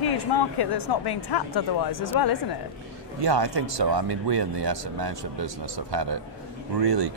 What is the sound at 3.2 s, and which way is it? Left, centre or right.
Speech, right.